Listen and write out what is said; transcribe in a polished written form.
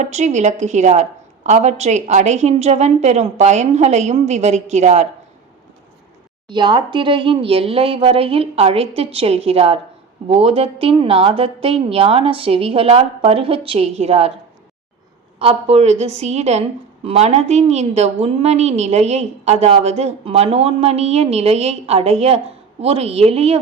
பற்றி விளக்குகிறார். அவற்றை அடைகின்றவன் பெறும் பயன்களையும் விவரிக்கிறார். யாத்திரையின் எல்லை வரையில் அழைத்துச் செல்கிறார். போதத்தின் நாதத்தை ஞான செவிகளால் பருகச் செய்கிறார். அப்பொழுது சீடன் மனதின் இந்த உன்மணி நிலையை, அதாவது மனோன்மணீய நிலையை அடைய ஒரு எளிய.